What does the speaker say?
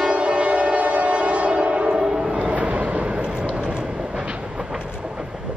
(no speech)